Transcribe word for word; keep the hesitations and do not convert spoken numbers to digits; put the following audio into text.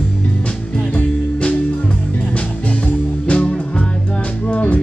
Don't hide thy glory.